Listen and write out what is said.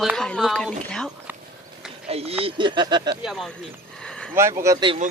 ถ่ายรูปกันอีกแล้ว ไอ้เหี้ย พี่อย่ามองที ไม่ปกติมึง